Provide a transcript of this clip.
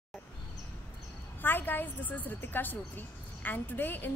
Hi guys, this is Ritika Shrotri, and today in